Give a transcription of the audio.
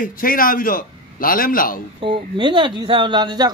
ချိန်ထားပြီးတော့လာလဲမလာဘူး။ ဟိုမင်းနဲ့ဒီဆိုင်ကိုလာနေကြ။